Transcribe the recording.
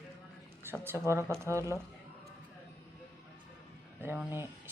সবচেয়ে বড় কথা হলো যে উনি।